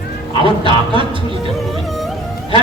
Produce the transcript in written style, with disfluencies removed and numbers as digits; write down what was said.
আমার টাকার থলিটা কই? হ্যাঁ।